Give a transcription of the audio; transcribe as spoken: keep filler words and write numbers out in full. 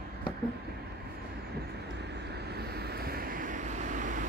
(no speech)